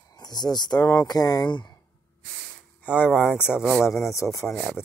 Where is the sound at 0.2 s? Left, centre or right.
Left.